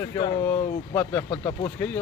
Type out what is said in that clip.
حکومت به خپل تپوس کوي.